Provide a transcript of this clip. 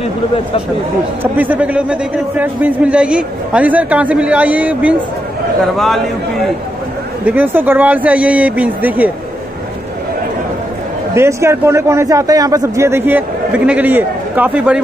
26 रुपए किलो में देखिए फ्रेश बीन्स मिल जाएगी। हाँ जी सर, कहाँ से मिल आई है ये बीन्स? गढ़वाल यूपी। देखिए दोस्तों गढ़वाल से आई है ये बीन्स। देखिए देश के हर कोने कोने से आता है यहाँ पर सब्जियाँ देखिए बिकने के लिए, काफी बड़ी।